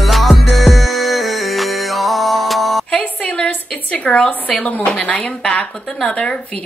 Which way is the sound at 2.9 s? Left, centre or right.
Left.